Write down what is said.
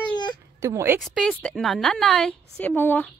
Du må ikke spise det. Nej, nej, nej, siger mor.